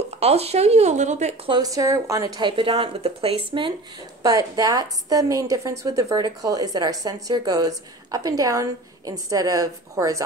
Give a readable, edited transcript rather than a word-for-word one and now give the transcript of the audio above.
I'll show you a little bit closer on a typodont with the placement, but that's the main difference with the vertical, is that our sensor goes up and down instead of horizontal.